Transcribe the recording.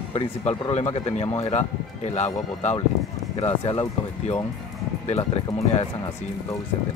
El principal problema que teníamos era el agua potable. Gracias a la autogestión de las tres comunidades, San Jacinto, Vicente.